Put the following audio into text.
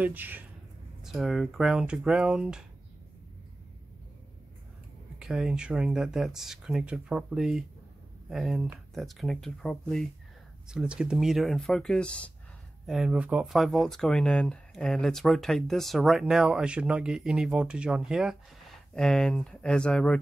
So ground to ground. Okay, ensuring that that's connected properly and that's connected properly. So let's get the meter in focus, and we've got 5 volts going in, and let's rotate this. So right now I should not get any voltage on here, and as I rotate